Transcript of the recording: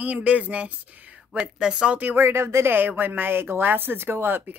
Mean business with the salty word of the day when my glasses go up.